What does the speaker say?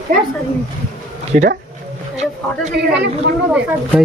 সেটা।